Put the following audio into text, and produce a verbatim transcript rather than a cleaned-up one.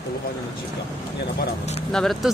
Polowanie na dzika, nie na barana. Dobra, to.